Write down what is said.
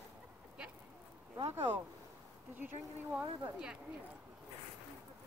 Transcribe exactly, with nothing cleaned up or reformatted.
Get. Rocco, did you drink any water, buddy? Get.